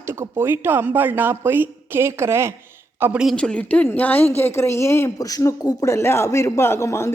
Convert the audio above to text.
போயிட்டு அம்பாள் நான் போய் கேட்குறேன் அப்படின்னு சொல்லிட்டு நியாயம் கேட்குறேன், ஏன் என் புருஷனை கூப்பிடலை அவிர்வாகமாங்க.